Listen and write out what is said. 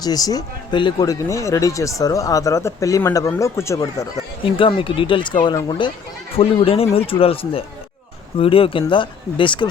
చేసి పెళ్లి కొడుకుని రెడీ చేస్తారు. ఆ తర్వాత పెళ్లి మండపంలో కూర్చోబెడతారు. ఇంకా మీకు డీటెయిల్స్ కావాలనుకుంటే ఫుల్ వీడియోని మీరు చూడాల్సిందే. వీడియో కింద డిస్క్రిప్షన్.